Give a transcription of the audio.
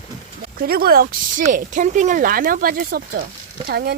그리고 역시 캠핑은 라면 빠질 수 없죠. 당연히.